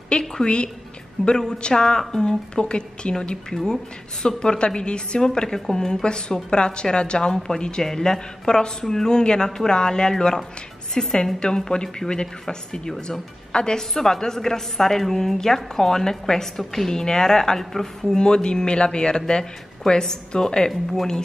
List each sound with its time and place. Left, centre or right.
0.1 s a woman's voice: centre
20.7 s speech: centre